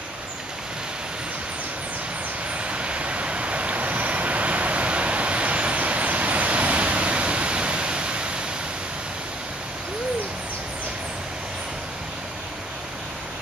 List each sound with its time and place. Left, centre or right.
2.5 s vehicle: right